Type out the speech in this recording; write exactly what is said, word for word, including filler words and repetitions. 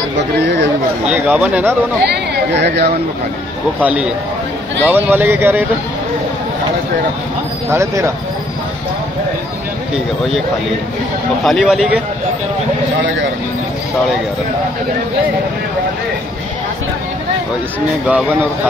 बकरी है, ये भी बकरी। ये गावन है ना दोनों? ये है गावन, वो खाली। वो खाली है। गावन वाले के क्या रेट है? साढ़े तेरह। साढ़े तेरह, ठीक है। और ये खाली है। और खाली वाली के? साढ़े ग्यारह। साढ़े ग्यारह। और इसमें गावन और।